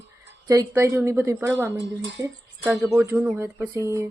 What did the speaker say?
જરીક તર્યું ને બધું પડવા માંડ્યું છે, કારણ કે બહુ જૂનું હોય. પછી.